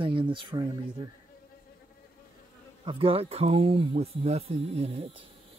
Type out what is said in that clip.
Thing in this frame either. I've got comb with nothing in it.